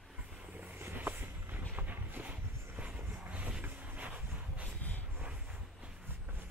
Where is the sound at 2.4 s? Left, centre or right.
Right.